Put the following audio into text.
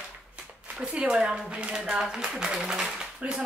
Questi li volevamo prendere da Sweet Bonnie. Quelli sono.